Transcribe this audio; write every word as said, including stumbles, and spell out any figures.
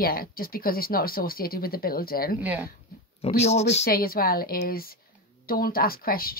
Just because it's not associated with the building. Yeah. We always say as well is don't ask questions.